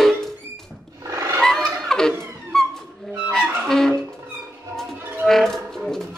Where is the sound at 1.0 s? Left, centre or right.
Right.